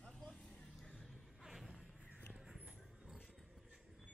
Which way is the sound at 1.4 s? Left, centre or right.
Centre.